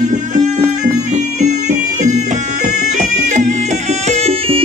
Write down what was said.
(no speech)